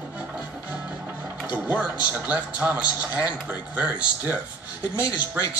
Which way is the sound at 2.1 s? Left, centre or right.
Right.